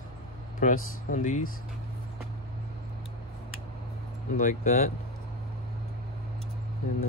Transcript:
Press on these like that, and